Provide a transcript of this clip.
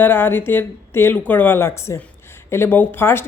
આ રીતે તેલ ઉકળવા લાગશે, એટલે બહુ ફાસ્ટ.